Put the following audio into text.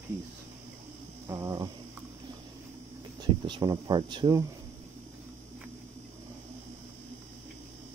Piece. Take this one apart too.